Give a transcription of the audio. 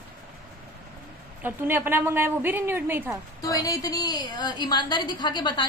और तूने अपना मंगाया वो भी रिन्यूड में ही था। तो इन्हें इतनी ईमानदारी दिखा के बता।